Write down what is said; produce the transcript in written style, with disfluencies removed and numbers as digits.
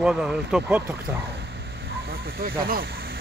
Voda, je li to potok tamo? Tako je, to je kanal.